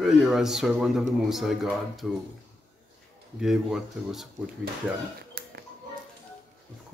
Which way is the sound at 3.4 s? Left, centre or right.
Centre.